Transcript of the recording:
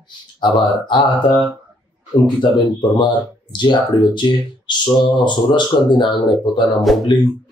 આભાર. આ હતા અંકિતાબેન પરમાર, જે આપણી વચ્ચે સૌરાષ્ટ્ર ક્રાંતિના આંગણે પોતાના મોડલિંગ.